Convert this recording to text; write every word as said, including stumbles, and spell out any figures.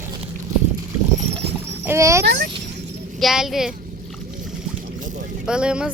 Evet. Geldi. Balığımız.